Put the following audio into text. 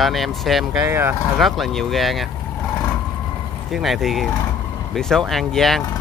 Anh em xem cái rất là nhiều ghe nha. Chiếc này thì biển số An Giang.